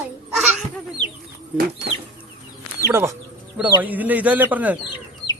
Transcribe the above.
ഇവിടെ വാ, ഇവിടെ വാ. ഇതിന്റെ ഇതല്ലേ പറഞ്ഞത്.